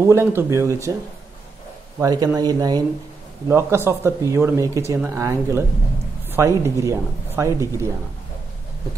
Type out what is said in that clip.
Length ഉപയോഗിച്ച് വരയ്ക്കുന്ന ഈ line locus of the പിയോട് make ചെയ്യുന്ന ആംഗിൾ 5 ഡിഗ്രിയാണ്, 5 ഡിഗ്രിയാണ്.